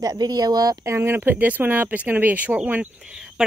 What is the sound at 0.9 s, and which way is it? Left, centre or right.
Speech, right.